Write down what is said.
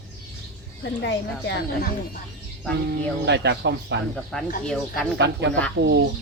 เพิ่นได้มาจากอันนี้ ฝันเกี่ยว ได้จากความฝัน มันก็ฝันเกี่ยวกัน ฝันเกี่ยวกับปู